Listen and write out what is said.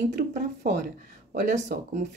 Dentro pra fora. Olha só como